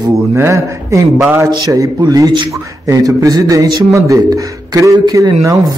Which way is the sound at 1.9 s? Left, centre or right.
Right.